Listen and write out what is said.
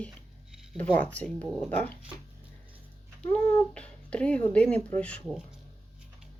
20 було, да? Ну, от, 3 години пройшло.